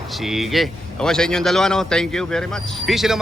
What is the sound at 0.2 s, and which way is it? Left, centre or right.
Speech, centre.